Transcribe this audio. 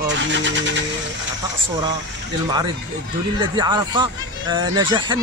بإعطاء صورة للمعرض الدولي الذي عرف نجاحا.